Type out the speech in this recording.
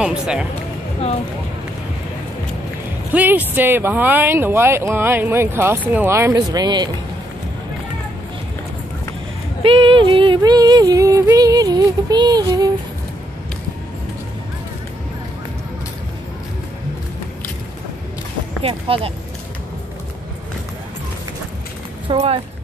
Almost there. Oh. Please stay behind the white line when crossing alarm is ringing. Here, hold it. For what?